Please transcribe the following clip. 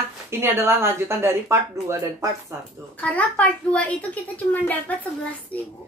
Ini adalah lanjutan dari part 2 dan part 1. Karena part 2 itu kita cuma dapat 11.000.